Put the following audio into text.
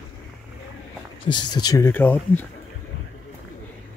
This is the Tudor garden.